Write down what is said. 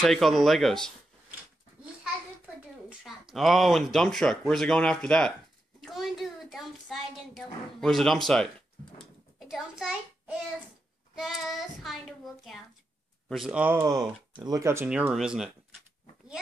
Take all the Legos. You have to put it in the truck. Oh, in the dump truck. Where's it going after that? Going to the dump site and dump them Where's the dump site? The dump site is the kind of lookout. Where's the, oh, the lookout's in your room, isn't it?